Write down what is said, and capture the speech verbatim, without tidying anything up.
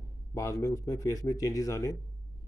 बाद में उसमें फेस में चेंजेस आने।